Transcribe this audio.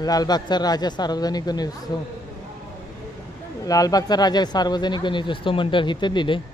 लालबागचा राजा सार्वजनिक गणेशोत्सव, लालबागचा राजा सार्वजनिक गणेशोत्सव मंडळ इथं लिहिले.